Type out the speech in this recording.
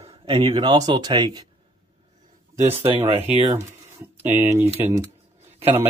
And you can also take this thing right here and you can kind of